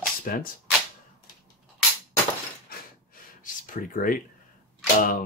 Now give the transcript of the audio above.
Spent, which is pretty great.